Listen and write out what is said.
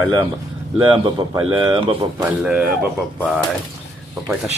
Lamba, lamba, papai, lamba, papai, lamba, papai. Papai tá.